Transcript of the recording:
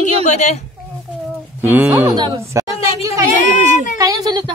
Thank you koi de. Thank you, kai. Kai.